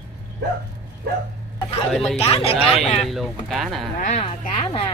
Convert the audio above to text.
Thảo thì bằng cá nè, cá nè. Luôn, bằng cá nè. À, cá nè.